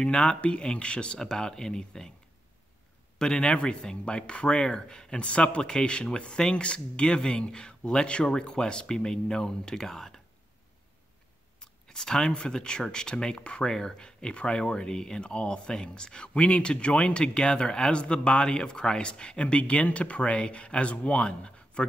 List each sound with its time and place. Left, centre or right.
0.0 s speech: left
1.2 s speech: centre
3.2 s speech: centre
11.6 s speech: centre